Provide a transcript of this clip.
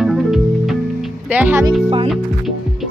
They're having fun.